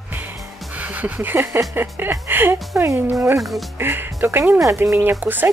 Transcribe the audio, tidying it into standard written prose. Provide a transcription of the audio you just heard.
Ой, я не могу. Только не надо меня кусать.